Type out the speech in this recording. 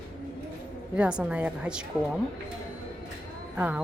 В'язана як гачком. А,